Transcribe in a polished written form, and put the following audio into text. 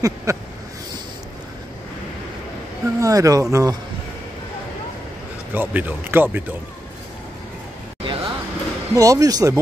I don't know. Got to be done. Got to be done. Well, obviously,